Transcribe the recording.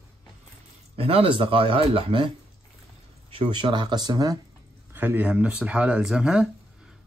هنا أصدقائي هاي اللحمة شوف شلون راح اقسمها، خليها بنفس الحالة، الزمها.